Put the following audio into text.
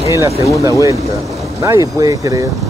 En la segunda vuelta. Nadie puede creer.